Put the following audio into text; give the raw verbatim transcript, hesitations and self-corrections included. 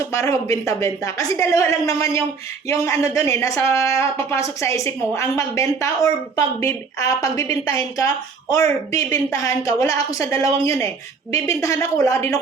Para magbenta-benta. Kasi dalawa lang naman yung yung ano doon eh, nasa papasok sa isip mo, ang magbenta or pagbib, ah, pagbibentahin ka or bibentahan ka. Wala ako sa dalawang yun eh. Bibentahan ako, wala din ako.